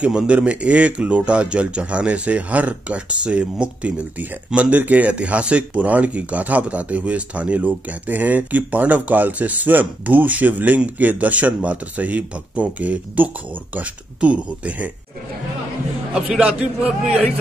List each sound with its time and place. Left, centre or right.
0.0 s speech: centre
16.1 s a man's voice: centre